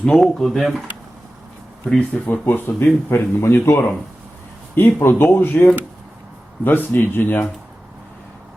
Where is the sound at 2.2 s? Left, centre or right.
Left.